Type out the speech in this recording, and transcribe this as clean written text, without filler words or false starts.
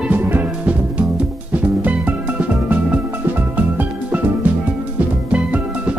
(no speech)